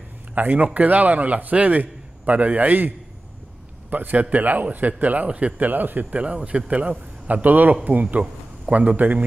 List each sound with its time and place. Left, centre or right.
0.3 s a man's voice: right
3.9 s a man's voice: right
5.7 s a man's voice: right